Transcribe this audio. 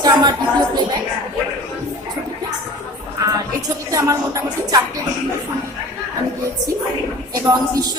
এটা আমার দ্বিতীয় প্লেব্যাক ছবিতে। আর এই ছবিতে আমার মোটামুটি 4টে রবীন্দ্রসঙ্গীত আমি গেয়েছি এবং বিশ্ব।